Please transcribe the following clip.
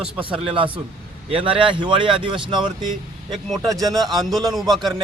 पसरलेला असून येणाऱ्या हिवाळी अधिवेशनावरती एक मोठं जन आंदोलन उभा करण्या.